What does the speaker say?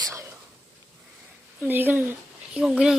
근데 이건 그냥.